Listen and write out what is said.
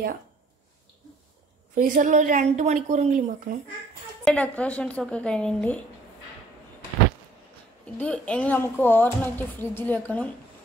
ഫ്രീസറിൽ ഒരു 2 മണിക്കൂറെങ്കിലും വെക്കണം. ഡെക്കറേഷൻസൊക്കെ കഴിഞ്ഞിട്ടുണ്ട്. ഇത് ഇനി നമുക്ക് ഓവർനൈറ്റ് ഫ്രിഡ്ജിൽ വെക്കണം.